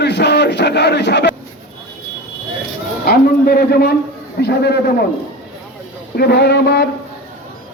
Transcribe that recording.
শহর শাখার সাবেক আনন্দেরও যেমন, বিষাদেরও তেমন। প্রিয় ভাইরা আমার।